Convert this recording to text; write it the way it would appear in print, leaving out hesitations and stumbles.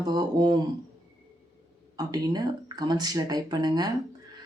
ஓம் அப்படின்னு கமெண்ட்ஸில் டைப் பண்ணுங்கள்.